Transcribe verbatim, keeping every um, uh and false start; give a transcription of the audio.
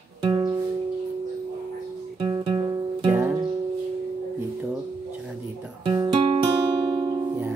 Yan. Dito, tsaka dito. Yan.